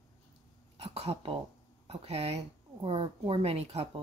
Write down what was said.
A couple, okay, or many couples.